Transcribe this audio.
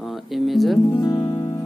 A major.